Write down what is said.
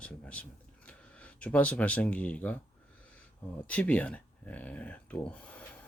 말씀드립니다. 주파수 발생기가 TV 안에 또.